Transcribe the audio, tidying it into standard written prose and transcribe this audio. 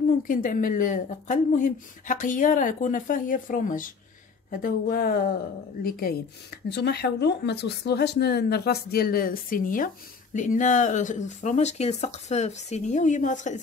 ممكن تعمل أقل. المهم حق هي راه كنافه هي الفروماج، هذا هو اللي كاين. نتوما حاولوا ما توصلوهاش للراس ديال الصينية، لأن الفروماج كيلصق في الصينية وهي ما.